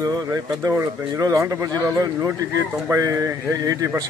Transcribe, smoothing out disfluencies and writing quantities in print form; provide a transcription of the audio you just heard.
పెద్దవాళ్ళు ఈరోజు అనంతపురం జిల్లాలో 100కి 80%